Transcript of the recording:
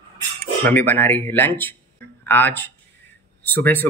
Mummy बना रही है लंच। आज सुबह सुबह।